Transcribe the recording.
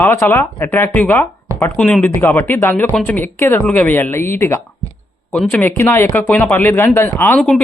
చాలా చాలా అట్రాక్టివ్గా పట్టుకుని ఉండిద్ది కాబట్టి దాని మీద కొంచెం ఎక్కేటట్లుగా వేయాలి. లైట్గా కొంచెం ఎక్కినా ఎక్కకపోయినా పర్లేదు, కానీ దాన్ని ఆనుకుంటూ.